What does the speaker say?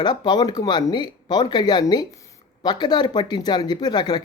పవన్ కళ్యాణ్ని పక్కదారి పట్టించాలని చెప్పి రకరకాల.